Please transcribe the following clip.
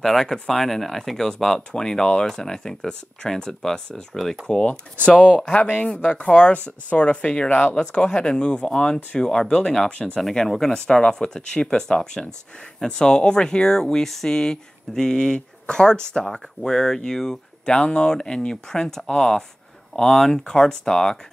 that I could find, and I think it was about $20, and I think this transit bus is really cool. So having the cars sort of figured out, let's go ahead and move on to our building options. And again, we're going to start off with the cheapest options. And so over here we see the cardstock where you download and you print off on cardstock.